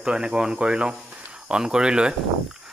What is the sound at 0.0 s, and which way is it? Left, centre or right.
Speech, centre.